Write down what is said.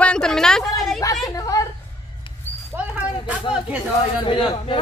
Pueden terminar. ¿Qué se va a bailar?